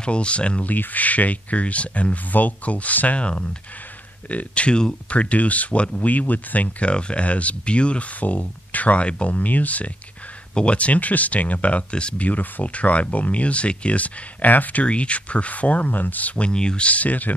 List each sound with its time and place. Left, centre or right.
0.0 s speech: left
0.7 s speech: left
12.3 s speech: left